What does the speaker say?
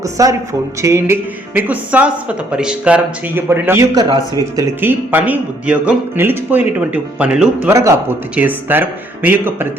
ఒకసారి ఫోన్ చేయండి, మీకు శాశ్వత పరిష్కారం చేయబడిన. ఈ యొక్క రాశి వ్యక్తులకి పని, ఉద్యోగం, నిలిచిపోయినటువంటి పనులు త్వరగా పూర్తి చేస్తారు. మీ యొక్క ప్రతి